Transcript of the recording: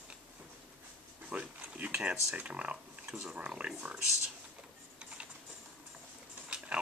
But you can't take him out because he'll run away first.